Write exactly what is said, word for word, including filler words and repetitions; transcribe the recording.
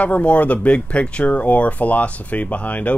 Cover more of the big picture or philosophy behind